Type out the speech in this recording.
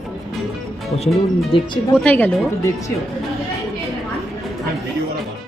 পছন্দ দেখছি। কোথায় গেল? দেখছি।